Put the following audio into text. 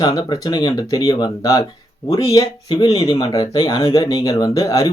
சார்ந்த பிரச்சனை என்று தெரிய வந்தால் உரிய சிவில் நீதிமன்றத்தை அணுக நீங்கள் வந்து.